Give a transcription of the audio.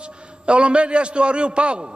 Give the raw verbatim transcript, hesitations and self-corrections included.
Ολομέλειας του Αρείου Πάγου.